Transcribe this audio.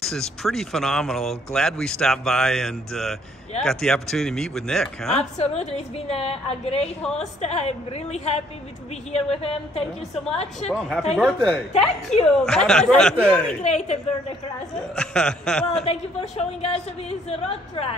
This is pretty phenomenal. Glad we stopped by and got the opportunity to meet with Nick. Huh? Absolutely. He's been a great host. I'm really happy to be here with him. Thank you so much. No problem. Happy birthday. Thank you. That Happy was birthday. A really great birthday present. Well, thank you for showing us this road track.